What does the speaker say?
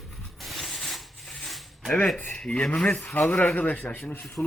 Evet, yemimiz hazır arkadaşlar. Şimdi şu sulu